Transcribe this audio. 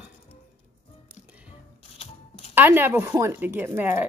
I never wanted to get married.